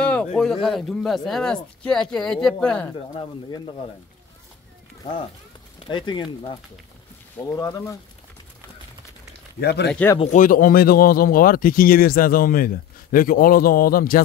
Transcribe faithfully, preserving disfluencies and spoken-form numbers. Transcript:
Qo'yni qarang, dumbasi hammasi tikka aka, aytyapman. Ana bunda endi qarang. Ha. Ayting endi narxni. Bo'laveradimi? Gapiring. Aka, bu qo'yni olmaydigan odamga bor, tekinga bersangiz ham olmaydi. Lekin oladigan odam.